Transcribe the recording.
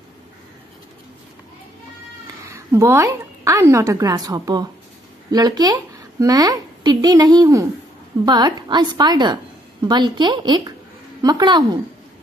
Boy, I am not a grasshopper. लड़के, मैं टिड्डी नहीं हूँ, but a spider, बल्कि एक मकड़ा हूँ।